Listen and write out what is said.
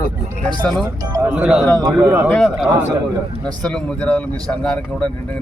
బెస్తలు అంతే కదా? బెస్తలు ముదిరాజులు మీ సంఘానికి కూడా నిండుగా.